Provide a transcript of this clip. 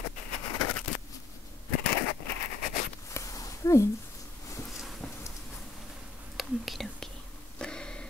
Brilliant. Okie dokie.